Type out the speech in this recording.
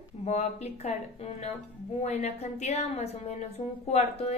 Voy a aplicar una buena cantidad, más o menos un cuarto de